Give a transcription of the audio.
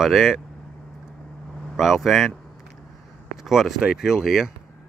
Hi there, Railfan. It's quite a steep hill here.